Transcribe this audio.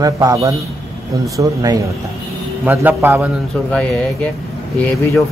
में पाबंद उंसुर नहीं होता। मतलब पाबंद उंसुर का ये है कि ये भी जो।